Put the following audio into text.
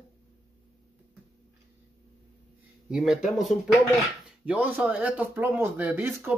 Y metemos un plomo. Yo uso estos plomos de disco.